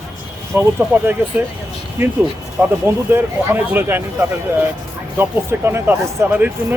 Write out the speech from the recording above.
সর্বোচ্চ পর্যায়ে গেছে, কিন্তু তাদের বন্ধুদের কখনোই ভুলে যায়নি। তাদের জব পোস্টের কারণে, তাদের স্যালারির জন্য।